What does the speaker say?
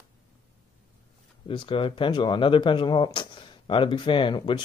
This guy, Pendulum, another Pendulum Hall. Not a big fan. Which